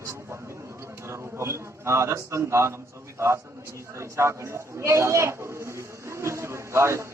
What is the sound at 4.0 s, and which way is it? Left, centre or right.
A man's voice, right.